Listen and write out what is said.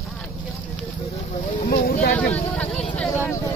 అమ్మ ఊరు.